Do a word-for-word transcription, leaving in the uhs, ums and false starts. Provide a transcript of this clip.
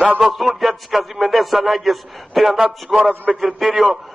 Να δοθούν για τις καθημερινές ανάγκες την ανάπτυξη χώρας με κριτήριο.